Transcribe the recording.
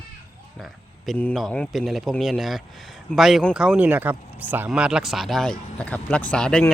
นะเป็นหนองเป็นอะไรพวกนี้นะ ใบของเขานี่นะครับสามารถรักษาได้นะครับ รักษาได้